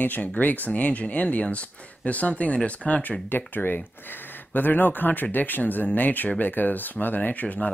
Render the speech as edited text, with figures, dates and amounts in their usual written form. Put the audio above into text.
Ancient Greeks and the ancient Indians is something that is contradictory. But there are no contradictions in nature because Mother Nature is not